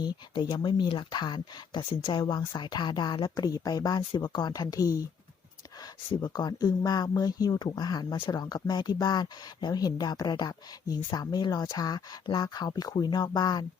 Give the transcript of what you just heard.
แต่ยังไม่มีหลักฐาน ตัดสินใจวางสายธาดาและปรี่ไปบ้านศิวกรทันที ศิวกรอึ้งมากเมื่อหิ้วถุงอาหารมาฉลองกับแม่ที่บ้าน แล้วเห็นดาวประดับ หญิงสาวไม่รอช้า ลากเขาไปคุยนอกบ้าน